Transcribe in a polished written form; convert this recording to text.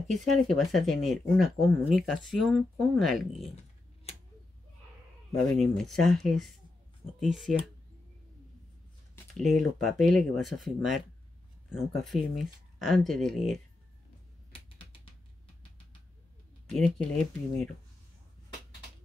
Aquí sale que vas a tener una comunicación con alguien. Va a venir mensajes, noticias. Lee los papeles que vas a firmar. Nunca firmes antes de leer. Tienes que leer primero.